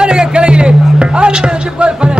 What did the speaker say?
நாடக கலையிலே ஆடுவதற்கு பல.